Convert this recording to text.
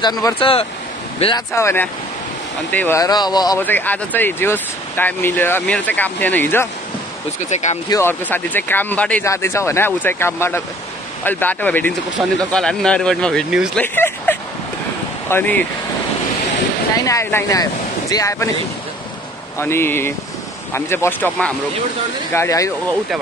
जानुपर्छ, बेला छ भने। अनि त्यही भएर अब चाहिँ आज चाहिँ जे होस् टाइम मिलेर, मेरो चाहिँ काम थिएन हिजो, उसको चाहिँ काम थियो। अर्को साथी चाहिँ कामबाटै जाँदैछ भने, ऊ चाहिँ कामबाट अहिले बाटोमा भेटिन्छ। सन्दीपलाई कल हान्नु, नयाँ रोडमा भेट्ने उसलाई। अनि लाइन आयो, लाइन आयो, जे आए पनि। अनि हामी चाहिँ बस स्टपमा हाम्रो गाडी आयो उता।